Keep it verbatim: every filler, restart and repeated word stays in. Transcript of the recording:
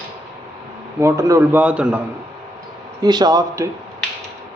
മോട്ടറിന്റെ ഉൾഭാഗത്തുണ്ടാകുന്നത്. ഈ ഷാഫ്റ്റ്.